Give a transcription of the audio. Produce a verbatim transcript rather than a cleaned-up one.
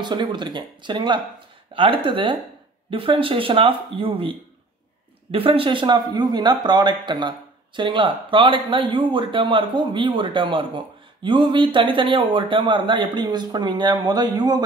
சொல்லி கொடுத்துருக்கேன், சரிங்களா? அடுத்தது differentiation of U V. Differentiation of யூவினா product அண்ணா, சரிங்களா? ப்ராடக்ட்னா யூ ஒரு டேர்மாக இருக்கும், வி ஒரு டேர்மாக இருக்கும். யூவி தனித்தனியாக ஒவ்வொரு டேர்மாக இருந்தால் எப்படி யூஸ் பண்ணுவீங்க? மொதல் யூவை.